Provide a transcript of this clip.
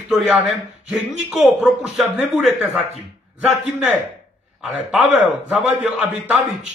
Viktoriánem, že nikoho propušťat nebudete zatím. Zatím ne. Ale Pavel zavadil, aby Tadić.